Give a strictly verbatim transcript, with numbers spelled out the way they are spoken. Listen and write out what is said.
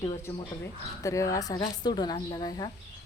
वरची मोटर आहे. तर असा घास तोडून आणलेला आहे हा.